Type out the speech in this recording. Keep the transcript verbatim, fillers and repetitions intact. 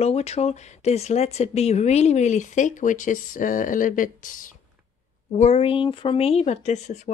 Floetrol. This lets it be really, really thick, which is uh, a little bit worrying for me, but this is what.